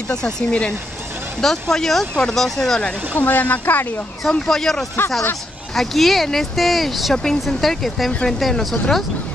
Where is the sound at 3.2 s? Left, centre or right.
Left.